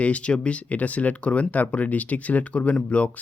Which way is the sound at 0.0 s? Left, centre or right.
Left.